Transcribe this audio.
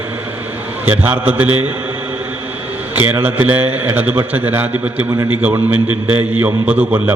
യഥാർത്ഥത്തിൽ കേരളത്തിലെ ഇടതുപക്ഷ ജനാധിപത്യ മുന്നണി ഗവൺമെൻറ്റിൻ്റെ ഈ 9 കൊല്ലം.